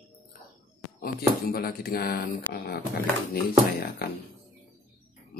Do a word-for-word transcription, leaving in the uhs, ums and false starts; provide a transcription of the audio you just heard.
Oke, jumpa lagi dengan uh, kali ini saya akan.